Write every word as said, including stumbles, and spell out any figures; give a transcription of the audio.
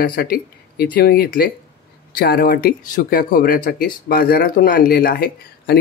साठी इथे मी घेतले चार वाटी सुक्या खोबऱ्याचा किस, बाजारातून आणलेला आहे आणि.